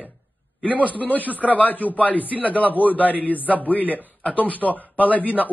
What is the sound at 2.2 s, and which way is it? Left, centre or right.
Speech, right.